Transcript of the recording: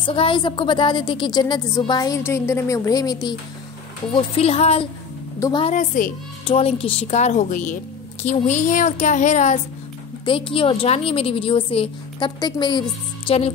So guys, आपको बता देते कि जन्नत ज़ुबैर जो इन दिनों में उभरे में थी, वो फ़िलहाल दोबारा से ट्रोलिंग की शिकार हो गई है। क्यों हुई है और क्या है राज, देखिए और जानिए मेरी वीडियो से। तब तक मेरी चैनल।